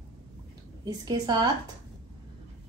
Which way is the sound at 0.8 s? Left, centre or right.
Centre.